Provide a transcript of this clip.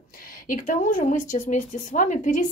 И к тому же мы сейчас вместе с вами